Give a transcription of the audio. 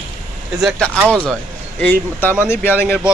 এই যে একটা আওয়াজ হয়, এই তার মানে বিয়ারিংয়ের বল।